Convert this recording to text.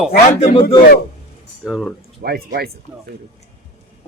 శాంతి ముద్దు. Voice voice.